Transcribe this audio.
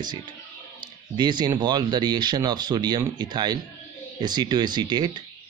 Acid. This involves the reaction of sodium ethyl acetoacetate.